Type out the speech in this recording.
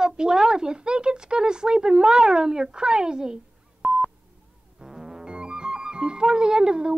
Well, if you think it's gonna sleep in my room, you're crazy. Before the end of the